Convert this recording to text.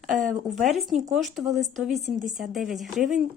У вересні коштували 189 гривень.